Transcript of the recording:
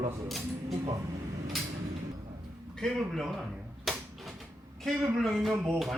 몰랐어요. 그러니까 케이블 불량은 아니에요. 케이블 불량이면 뭐.